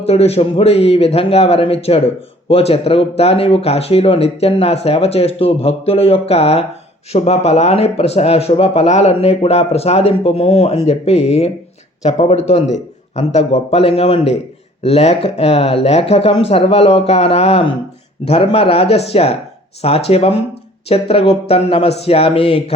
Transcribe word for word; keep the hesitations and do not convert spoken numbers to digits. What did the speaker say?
శంభుడు ఈ విధంగా వరమిచ్చాడు. ఓ చిత్రగుప్త, నీవు కాశీలో నిత్యం నా సేవ చేస్తూ భక్తుల యొక్క శుభ ఫలాన్ని ప్రస శుభ ఫలాలన్నీ కూడా ప్రసాదింపుము అని చెప్పి చెప్పబడుతోంది. అంత గొప్ప లింగం అండి. లేఖ లేఖకం సర్వలోకానాం ధర్మరాజస్య సాచివం చిత్రగుప్తం నమస్యామి.